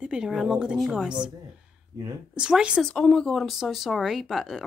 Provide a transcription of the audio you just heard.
They've been around longer than you guys. Like that, you know? It's racist. Oh my God, I'm so sorry, but.